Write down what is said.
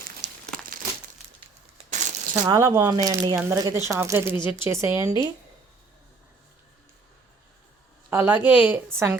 చాలా బాగున్నాయండి. అందరికైతే షాప్కి అయితే విజిట్ చేసేయండి. అలాగే.